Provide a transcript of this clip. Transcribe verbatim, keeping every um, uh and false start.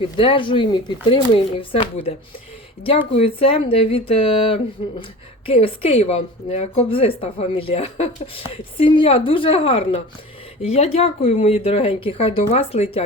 Піддержуємо і підтримуємо, і все буде. Дякую, це від е, Ки- з Києва, е, Кобзиста фамілія. Сім'я дуже гарна. Я дякую, мої дорогенькі, хай до вас летять.